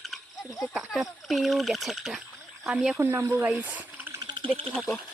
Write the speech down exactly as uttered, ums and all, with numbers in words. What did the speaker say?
দেখো কাঁকড়া পেয়েও গেছে একটা। আমি এখন নামবো গাইস, দেখতে থাকো।